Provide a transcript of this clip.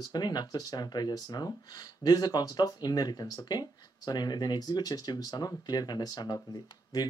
తీసుకొని నేను యాక్సెస్ చేయడానికి ట్రై చేస్తున్నాను. This is the concept of inheritance. Okay, so నేను దీన్ని ఎగ్జిక్యూట్ చేసి చూపిస్తాను, క్లియర్గా అండర్స్టాండ్ అవుతుంది. వి.